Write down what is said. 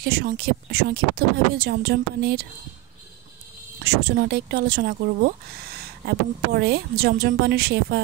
সংক্ষিপ্তভাবে জমজম পানির সূচনাটা একটু আলোচনা করব এবং পরে জমজম পানির শেফা।